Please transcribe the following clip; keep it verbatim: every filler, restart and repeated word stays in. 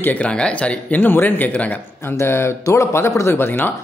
கேட்குறாங்க, சாரி என்ன முறைன்னு கேட்குறாங்க. அந்த தோலை பதப்படுத்துறதுக்கு பார்த்தீங்கன்னா.